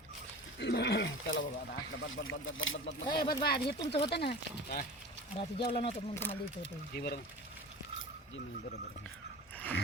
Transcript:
चला बाबा, आता असलं बद बद बद बद बद बद बद. ए बस बा, हे तुमचं होतं ना? काय? रात्री जेवला नव्हतं म्हणून तुम्हाला द्यायचं होतं. जी बरोबर, जी मग बरोबर.